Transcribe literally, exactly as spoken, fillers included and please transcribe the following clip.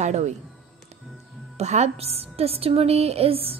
Shadowy. Perhaps testimony is